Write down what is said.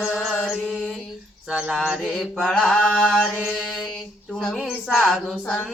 चला रे पळा रे तुम्ही साधू संत.